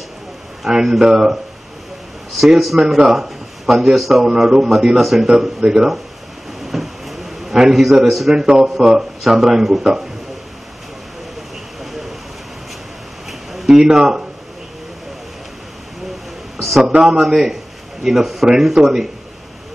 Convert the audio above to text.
And సేల్స్మెన్గా పనిచేస్తూ ఉన్నాడు Madina centre దగ్గర. And he's a resident of Chandrayangutta. ఈయన సద్దాం అనే ఈయన ఫ్రెండ్తోని.